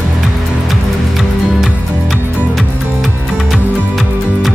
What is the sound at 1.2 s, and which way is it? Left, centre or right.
Music, centre.